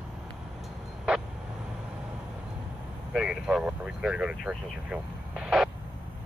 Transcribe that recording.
Medic to 5, are we clear to go to Churches for fuel?